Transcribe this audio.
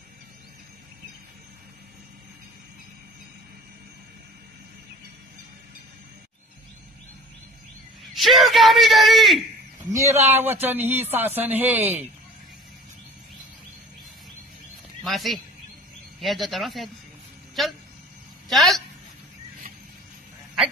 शिवगामी देवी, मेरा वचन ही शासन है। માસી, હેડ જતો રહો, ચલ ચલ.